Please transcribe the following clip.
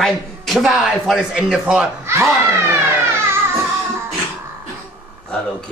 Ein qualvolles Ende vor. Hallo.